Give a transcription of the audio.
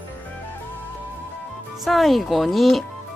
最後に。